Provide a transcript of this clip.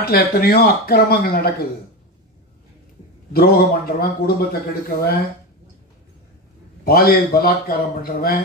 நாட்டில் எத்தனையோ அக்கிரமங்கள் நடக்குது. துரோகம் பண்றவன், குடும்பத்தை கெடுக்கவன், பாலியல் பலாத்காரம் பண்றவன்.